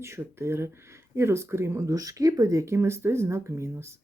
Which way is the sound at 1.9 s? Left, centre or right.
Right.